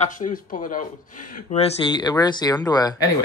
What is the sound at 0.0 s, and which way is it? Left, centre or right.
Speech, left.